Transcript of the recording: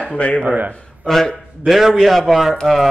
Flavor. Okay. All right, there we have our.